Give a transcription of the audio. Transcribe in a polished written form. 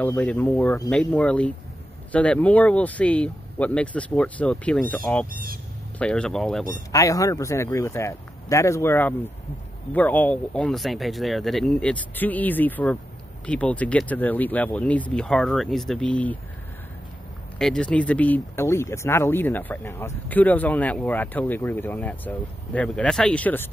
Elevated more, made more elite, so that more will see what makes the sport so appealing to all players of all levels. I 100% agree with that. That is where we're all on the same page there, that it's too easy for people to get to the elite level. It needs to be harder. It just needs to be elite. It's not elite enough right now. Kudos on that, Laura. I totally agree with you on that. So there we go. That's how you should have